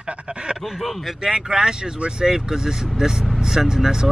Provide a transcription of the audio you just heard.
Boom, boom. If Dan crashes, we're safe because this sends an SOS.